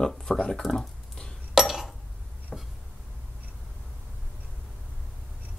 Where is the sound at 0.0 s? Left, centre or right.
Centre.